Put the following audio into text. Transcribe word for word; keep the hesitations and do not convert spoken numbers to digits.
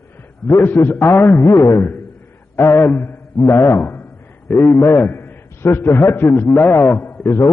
This is our here and now. Amen. Sister Hutchins' now is over.